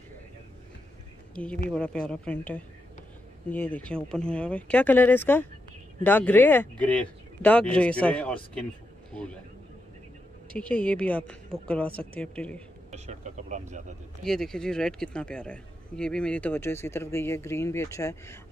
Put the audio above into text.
ये भी बड़ा प्यारा प्रिंट है, ये देखिए ओपन हुआ हुआ है। क्या कलर है इसका? डार्क ग्रे है, grey, dark grey सा और स्किन फूल है। ठीक है, ये भी आप बुक करवा सकते हैं अपने लिए। शर्ट का कपड़ा हम ज़्यादा देते हैं। ये देखिए जी, रेड कितना प्यारा है, ये भी मेरी तवज्जो इसकी तरफ गई है। ग्रीन भी अच्छा है।